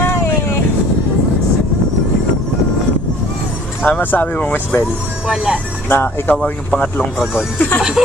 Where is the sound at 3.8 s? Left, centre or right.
Left.